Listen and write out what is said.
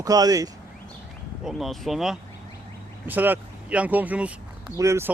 Sokağı değil. Ondan sonra mesela yan komşumuz buraya bir